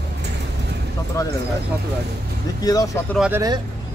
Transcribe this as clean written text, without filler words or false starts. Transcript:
17,000 দেবে। 17,000। দেখিয়ে দাও 17,000-এ।